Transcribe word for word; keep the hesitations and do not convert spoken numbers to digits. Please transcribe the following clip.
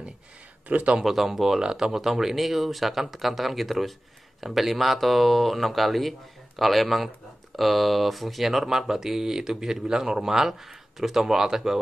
Terus tombol-tombol lah, tombol-tombol ini usahakan tekan-tekan gitu terus sampai lima atau enam kali. Kalau emang e, fungsinya normal berarti itu bisa dibilang normal. Terus tombol atas bawah.